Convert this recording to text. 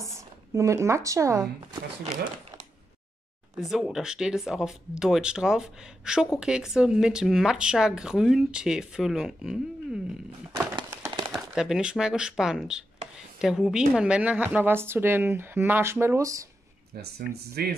Nur mit Matcha. Mhm. Hast du gehört? So, da steht es auch auf Deutsch drauf. Schokokekse mit Matcha-Grüntee-Füllung. Da bin ich mal gespannt. Der Hubi, mein Männer, hat noch was zu den Marshmallows. Das sind